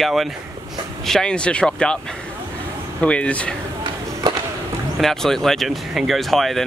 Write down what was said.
Going. Shane's just rocked up, who is an absolute legend and goes higher than